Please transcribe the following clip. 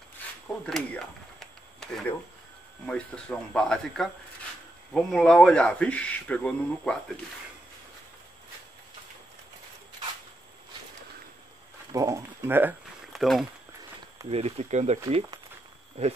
Coldria, entendeu? Uma instrução básica. Vamos lá olhar. Vixe, pegou no 4 ali. Bom, né? Então, verificando aqui.